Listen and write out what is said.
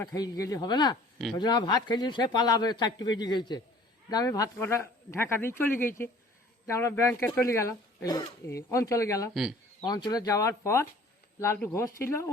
খেয়ে গেলে হবে না, ওই জন্য আমার ভাত খেলে সে পালাবে, 4টে বেজে গেছে। তা আমি ভাত কটা ঢাকা দিয়ে চলে গেছি। তা আমরা ব্যাংকে চলে গেলাম, এই অঞ্চলে গেলাম। অঞ্চলে যাওয়ার পর লালটু ঘোষ ছিল।